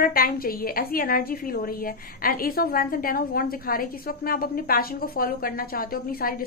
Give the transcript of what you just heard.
Time चाहिए, ऐसी energy feel हो रही है। And Ace of Wands and Ten of Wands दिखा रहे हैं कि इस वक्त में आप अपने पैशन को फॉलो करना चाहते हो, अपनी सारी।